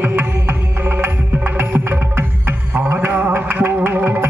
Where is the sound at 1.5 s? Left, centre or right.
Right.